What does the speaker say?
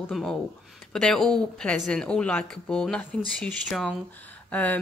Them all. But they're all pleasant, all likeable, nothing too strong.